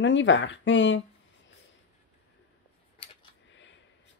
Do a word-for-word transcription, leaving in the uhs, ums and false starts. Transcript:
Nog niet waar. Nee.